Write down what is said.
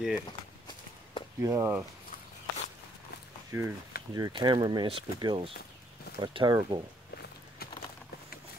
Yeah. You have your cameraman skills are terrible.